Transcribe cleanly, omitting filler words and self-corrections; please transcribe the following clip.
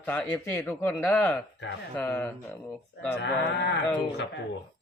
ษา FC ทุกคนเด้อ ครับ ครับ สาธุครับปู